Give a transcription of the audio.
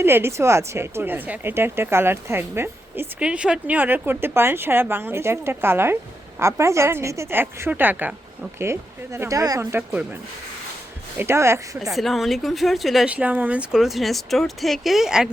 লেডিসও আছে, ঠিক আছে। এটা একটা কালার থাকবে, স্ক্রিনশট নিয়ে অর্ডার করতে পারেন সারা বাংলাদেশে। এটা একটা কালার, আপনারা যারা নিতে 100 টাকা। ওকে, এটাও কন্ট্যাক্ট করবেন। এটাও 100 টাকা। আসসালামু আলাইকুম স্যার, চলে আসলাম women's clothing store থেকে।